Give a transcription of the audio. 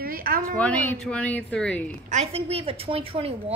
2023. I think we have a 2021.